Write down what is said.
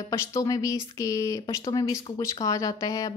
पश्तो में भी इसको कुछ कहा जाता है। अब।